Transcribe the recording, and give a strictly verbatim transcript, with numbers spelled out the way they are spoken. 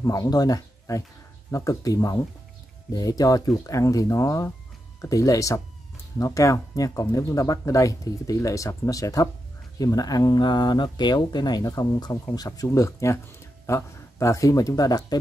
Mỏng thôi nè, đây nó cực kỳ mỏng để cho chuột ăn thì nó cái tỷ lệ sập nó cao nha. Còn nếu chúng ta bắt ở đây thì cái tỷ lệ sập nó sẽ thấp, khi mà nó ăn nó kéo cái này nó không không không sập xuống được nha. Đó, và khi mà chúng ta đặt cái